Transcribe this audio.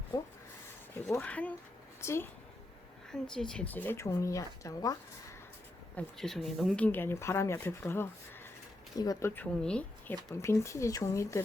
그리고 한지 재질의 종이 한 장과, 아이고 죄송해요. 넘긴 게 아니고 바람이 앞에 불어서 이것도 종이, 예쁜 빈티지 종이들.